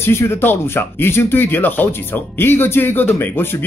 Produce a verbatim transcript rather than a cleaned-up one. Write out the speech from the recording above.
崎岖的道路上已经堆叠了好几层，一个接一个的美国士兵。